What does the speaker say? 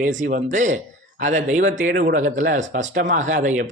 பேசி வந்து அதை தெய்வத்தேடு ஊடகத்தில் ஸ்பஷ்டமாக அதை.